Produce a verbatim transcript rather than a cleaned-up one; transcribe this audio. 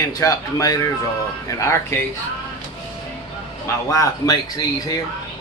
Chopped tomatoes, or in our case, my wife makes these here.